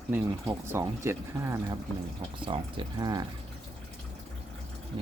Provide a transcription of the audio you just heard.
16275นะครับ16275